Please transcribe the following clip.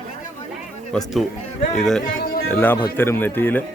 വസ്തു ഇത് എല്ലാ ഭക്തരും നെറ്റിയിൽ.